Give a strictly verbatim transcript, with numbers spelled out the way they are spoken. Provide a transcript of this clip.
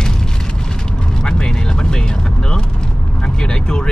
Bánh mì này là bánh mì thịt nướng, anh kêu để chua.